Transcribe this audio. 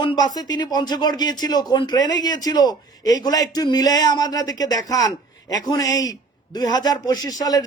বাসে তিনি পঞ্চগড় গিয়েছিল, কোন ট্রেনে গিয়েছিল, এইগুলা একটু মিলিয়ে আমাদেরকে দেখান। এখন এই 2025 সালের।